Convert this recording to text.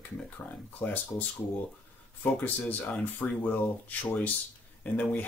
Commit crime. Classical school focuses on free will, choice, and then we